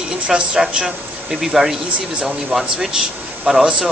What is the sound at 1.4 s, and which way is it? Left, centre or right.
Speech, centre.